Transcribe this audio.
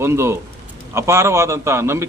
ಒಂದು ಅಪಾರವಾದಂಥ ನಂಬಿಕೆ.